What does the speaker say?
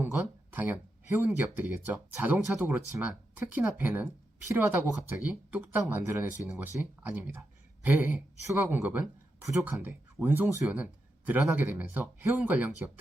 건 당연 해운 기업들이겠죠. 자동차도 그렇지만 특히나 배는 필요하다고 갑자기 뚝딱 만들어낼 수 있는 것이 아닙니다. 배의 추가 공급은 부족한데 운송 수요는 늘어나게 되면서 해운 관련 기업들